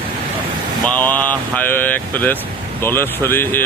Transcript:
Mawa highway express Dhaleshwari.